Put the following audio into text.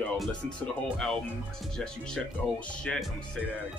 Yo, listen to the whole album. I suggest you check the whole shit. I'm gonna say that.